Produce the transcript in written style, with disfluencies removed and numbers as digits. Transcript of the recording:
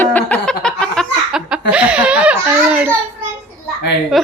ಅಲ್ಲ್ ನೋಡು. ಏಯ್.